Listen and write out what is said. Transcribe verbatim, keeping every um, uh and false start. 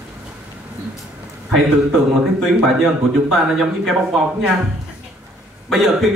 Hãy tưởng tượng là cái tuyến bã nhờn của chúng ta nó giống như cái bong bóng nha. Bây giờ khi